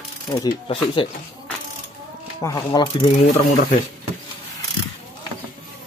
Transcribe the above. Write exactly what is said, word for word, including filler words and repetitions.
Oh, di resik sik. Wah, aku malah bingung muter-muter, guys.